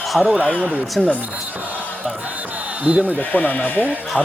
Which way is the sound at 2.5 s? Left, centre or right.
Right.